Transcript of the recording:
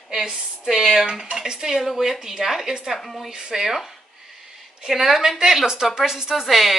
Este ya lo voy a tirar, ya está muy feo. Generalmente los toppers estos de